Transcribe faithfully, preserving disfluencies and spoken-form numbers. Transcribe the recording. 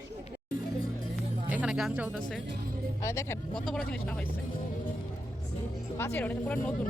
এখানে গান চলতেছে। আর দেখেন কত বড় জিনিস না হয়েছে, পাঁচের অনেক পুরো নতুন।